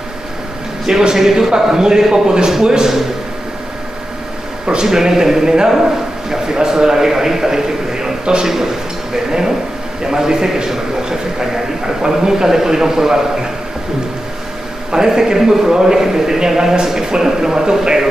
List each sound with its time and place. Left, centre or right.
0.8 s a man's voice: centre
4.8 s a man's voice: centre
9.1 s a man's voice: centre
14.9 s a man's voice: right